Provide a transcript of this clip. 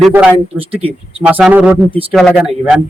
కూడా ఆయన దృష్టికి శ్మశానం రోడ్డుని తీసుకువెళ్ళగానే.